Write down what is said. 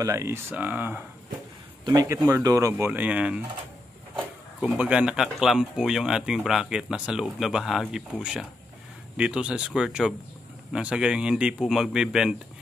Pala is to make it more durable, ayan. Kumbaga naka-clamp po yung ating bracket, nasa loob na bahagi po siya dito sa square tube, nang sa gayong hindi po magbe-bend.